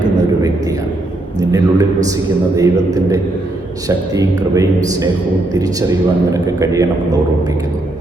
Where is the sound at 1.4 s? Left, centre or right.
Centre.